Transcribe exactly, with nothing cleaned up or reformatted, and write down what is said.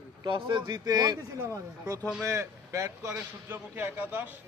টসে জিতে প্রথমে ব্যাট করে সূর্যমুখী একাদশ।